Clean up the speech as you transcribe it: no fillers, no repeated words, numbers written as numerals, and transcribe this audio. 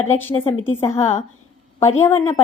పరిరక్షణ సమితి సహా పర్యావరణ.